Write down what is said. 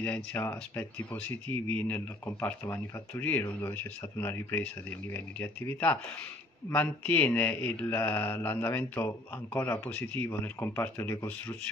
Evidenzia aspetti positivi nel comparto manifatturiero, dove c'è stata una ripresa dei livelli di attività, mantiene l'andamento ancora positivo nel comparto delle costruzioni.